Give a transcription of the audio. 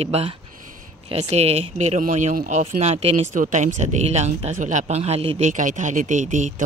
Iba. Kasi biro mo yung off natin is 2 times a day lang. Tapos wala pang holiday kahit holiday dito.